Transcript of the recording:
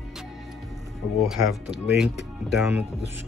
I will have the link down in the